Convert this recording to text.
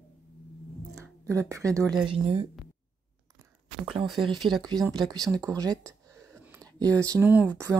De la purée d'oléagineux. Donc là, on vérifie la cuisson des courgettes. Et sinon, vous pouvez